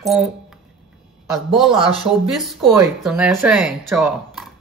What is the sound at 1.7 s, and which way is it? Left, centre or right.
Speech, centre.